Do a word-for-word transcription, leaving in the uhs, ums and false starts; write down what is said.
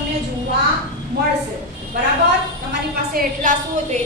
જોવા મળશે, બરાબર? તમારી પાસે એટલા શું હોય તો.